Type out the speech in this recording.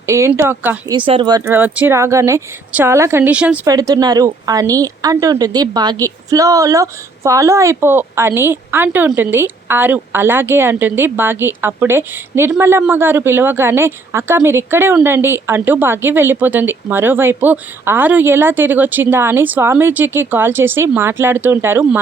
ఏంటో అక్క, ఈసారి వచ్చి రాగానే చాలా కండిషన్స్ పెడుతున్నారు అని అంటూ ఉంటుంది బాగి. ఫ్లోలో ఫాలో అయిపో అని అంటూ ఉంటుంది ఆరు. అలాగే అంటుంది బాగి. అప్పుడే నిర్మలమ్మ గారు పిలవగానే అక్క మీరు ఇక్కడే ఉండండి అంటూ బాగి వెళ్ళిపోతుంది. మరోవైపు ఆరు ఎలా తిరిగి వచ్చిందా అని స్వామీజీకి కాల్ చేసి మాట్లాడుతూ ఉంటారు.